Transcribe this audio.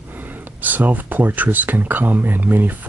Self-portraits can come in many